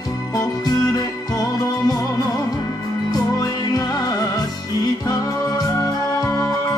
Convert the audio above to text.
奥で子供の声がした。